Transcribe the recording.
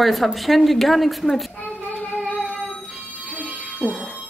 Jetzt habe ich Handy gar nichts mit. Oh.